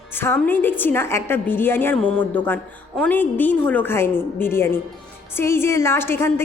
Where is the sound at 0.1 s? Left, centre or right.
Centre.